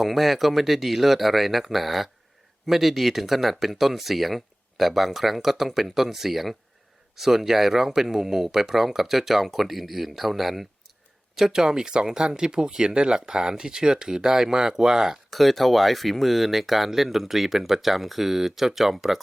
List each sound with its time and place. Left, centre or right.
0.0 s speech: centre
15.3 s speech: centre